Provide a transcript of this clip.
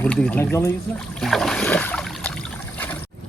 অনেক জল হয়ে গেছে না?